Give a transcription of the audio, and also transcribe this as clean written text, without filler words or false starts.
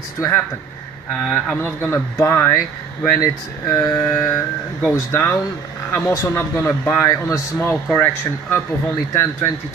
To happen. I'm not gonna buy when it goes down. I'm also not gonna buy on a small correction up of only 10, 20,